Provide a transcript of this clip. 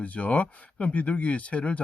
그죠? 그럼 비둘기 새를.